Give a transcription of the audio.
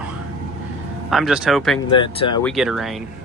I'm just hoping that we get a rain.